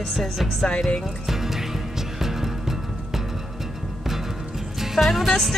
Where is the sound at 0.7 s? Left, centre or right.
Left.